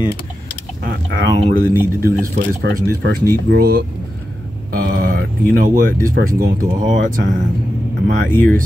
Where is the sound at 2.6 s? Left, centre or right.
Right.